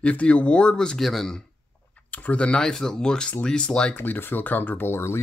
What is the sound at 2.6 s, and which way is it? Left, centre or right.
Speech, centre.